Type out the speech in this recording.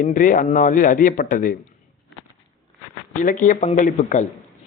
என்றே அந்நாளில் அறியப்பட்டது. இலக்கிய பங்களிப்புகள்.